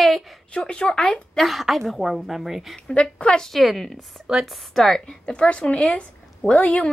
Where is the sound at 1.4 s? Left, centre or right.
Centre.